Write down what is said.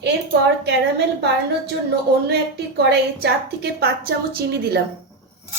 এরপর ক্যারামেল বানানোর জন্য অন্য একটি কড়াইয়ে 4 থেকে 5 চামচ চিনি দিলাম।